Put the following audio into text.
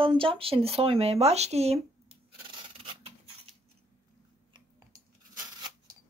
Alacağım. Şimdi soymaya başlayayım.